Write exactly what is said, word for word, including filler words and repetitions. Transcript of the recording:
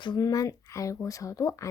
부분만 알고서도.